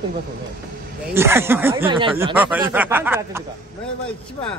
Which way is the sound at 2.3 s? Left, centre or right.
Centre.